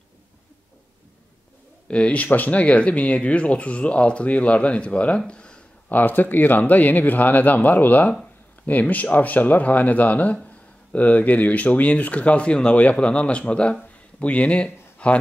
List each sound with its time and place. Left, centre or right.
1.9 s speech: centre
5.9 s speech: left